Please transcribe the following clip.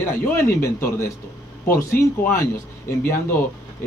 Era yo el inventor de esto. Por 5 años enviando.